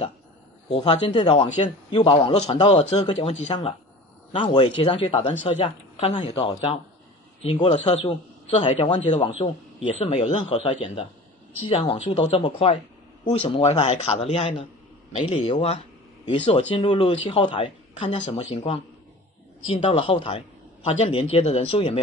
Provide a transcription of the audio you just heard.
我发现这条网线又把网络传到了这个交换机上了，那我也接上去打断测一下，看看有多少兆。经过了测速，这台交换机的网速也是没有任何衰减的。既然网速都这么快，为什么 WiFi 还卡得厉害呢？没理由啊。于是我进入路由器后台，看下什么情况。进到了后台，发现连接的人数也没有。